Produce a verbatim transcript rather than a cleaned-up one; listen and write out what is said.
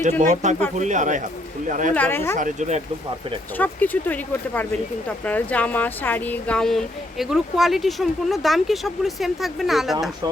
এটা বহর থাকবে ফুললি আড়াই হাত, ফুললি আড়াই হাত, শাড়ির জন্য একদম পারফেক্ট একটা। সবকিছু তৈরি করতে পারবেন কিন্তু আপনারা, জামা, শাড়ি, গাউন, এগুলো কোয়ালিটি সম্পূর্ণ। দাম কি সবগুলো সেম থাকবে না আলাদা?